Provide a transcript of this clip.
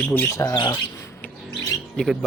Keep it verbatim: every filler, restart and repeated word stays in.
Ibon sa likod.